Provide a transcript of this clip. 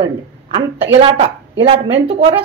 అంత ఇలాంటి మెంతుకూర.